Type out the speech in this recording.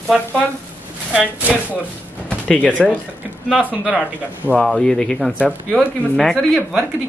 Purple and air force. ठीक है sir, कितना सुंदर आर्टिकल। वाह, ये देखिए कंसेप्ट प्योर की मसलिन सर, ये वर्क।